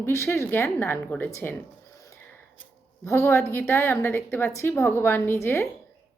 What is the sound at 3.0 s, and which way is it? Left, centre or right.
A woman's voice, left.